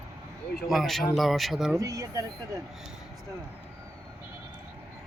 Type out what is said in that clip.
মাশাআল্লাহ, অসাধারণ।